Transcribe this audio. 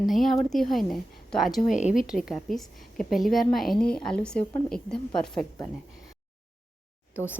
નહીં આવડતી હોય ને તો આજે હું એવી ટ્રીક આપીશ કે પહેલી વારમાં એની આલુ સેવ પણ એકદમ પરફેક્ટ બને. તો.